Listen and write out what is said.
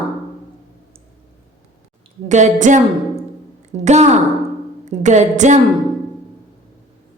ഗജം. ഗ ഗജം.